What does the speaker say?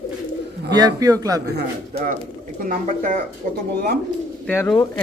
বিআরপিও ক্লাবে। হ্যাঁ, তা এখন নাম্বারটা কত বললাম? 13।